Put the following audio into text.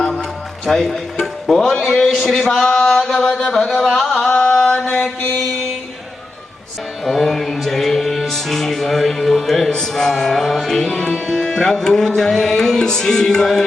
જય બોલીએ શ્રી ભાગવત ભગવાન કી. ઓમ જય શિવ યુગ સ્વામી પ્રભુ, જય શિવ.